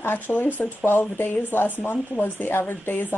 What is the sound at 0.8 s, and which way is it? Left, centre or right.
Speech, left.